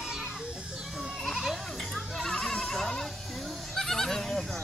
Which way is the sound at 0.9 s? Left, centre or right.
Centre.